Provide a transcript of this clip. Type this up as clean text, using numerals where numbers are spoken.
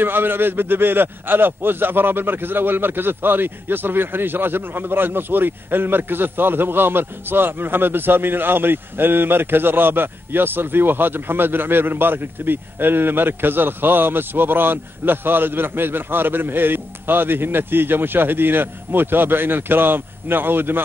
بن عبيد بن دبيله على فوز زعفران بالمركز الأول. المركز الثاني يصل فيه الحنيش راشد بن محمد راشد المنصوري. المركز الثالث مغامر صالح بن محمد بن سالمين العامري. المركز الرابع يصل فيه وهاج محمد بن عمير بن مبارك الكتبي. المركز الخامس وبران لخالد بن حميد بن حارب المهيري. هذه النتيجة مشاهدينا متابعينا الكرام. نعود مع.